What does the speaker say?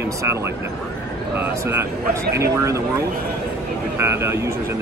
Satellite network. So that works anywhere in the world. We've had users in